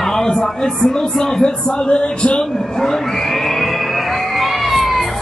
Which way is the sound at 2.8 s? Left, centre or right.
Centre.